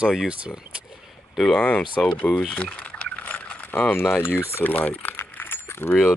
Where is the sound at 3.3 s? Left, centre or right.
Left.